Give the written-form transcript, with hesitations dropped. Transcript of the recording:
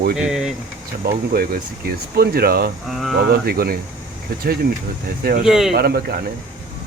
예. 자, 먹은 거예요. 이거 이게 스폰지라 아. 먹어서 이거는 교체해주면 되세요. 이게- 1만 원밖에 안 해.